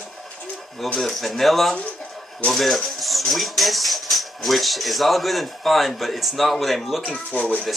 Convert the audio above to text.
A little bit of vanilla, a little bit of sweetness, which is all good and fine, but it's not what I'm looking for with this.